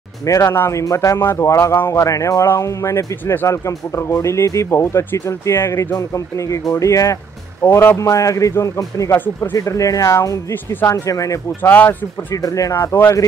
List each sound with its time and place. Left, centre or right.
0.2 s speech: left
0.5 s a man's voice: left
8.0 s speech: left
10.5 s a man's voice: left
10.9 s speech: left
11.6 s a man's voice: left
12.4 s speech: left
12.7 s a man's voice: left